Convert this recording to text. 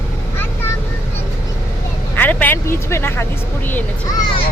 আরে প্যান্ট ভিজবে না, হাগিস পরিয়ে এনেছে।